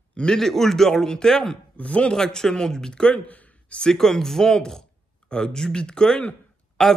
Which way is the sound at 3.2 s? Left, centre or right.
Left.